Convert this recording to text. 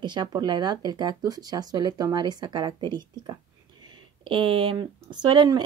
Que ya por la edad el cactus ya suele tomar esa característica. Suelen